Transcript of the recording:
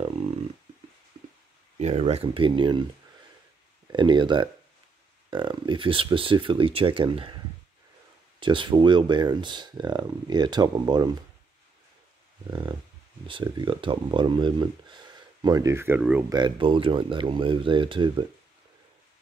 You know, rack and pinion, any of that. If you're specifically checking just for wheel bearings, yeah, top and bottom. So if you've got top and bottom movement, mind you, if you've got a real bad ball joint, that'll move there too, but.